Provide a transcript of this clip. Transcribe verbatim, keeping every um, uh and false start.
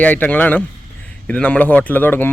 ഐറ്റങ്ങളാണ്. ഇത് നമ്മൾ ഹോട്ടലിൽ തുടങ്ങുമ്പോൾ.